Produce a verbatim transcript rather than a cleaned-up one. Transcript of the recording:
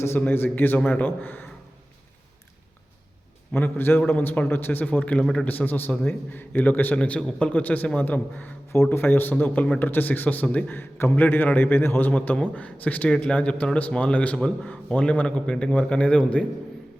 ఉన్నాయి, స్విగ్గీ, జొమాటో. మనకు పీర్జాదిగూడ మున్సిపాలిటీ వచ్చేసి four kilometre distance వస్తుంది ఈ లొకేషన్ నుంచి. ఉప్పల్కి వచ్చేసి మాత్రం four to five వస్తుంది. ఉప్పల్ మెట్రో వచ్చేసి సిక్స్ వస్తుంది. కంప్లీట్గా రెడీ అయిపోయింది హౌస్ మొత్తము. సిక్స్టీ ఎయిట్ ల్యాక్ చెప్తున్నాడు, small negotiable. Only మనకు పెయింటింగ్ వర్క్ అనేది ఉంది.